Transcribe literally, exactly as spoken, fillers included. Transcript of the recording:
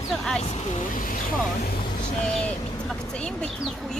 ספר high school, תיכון, שמתמקצעים בהתמחויות.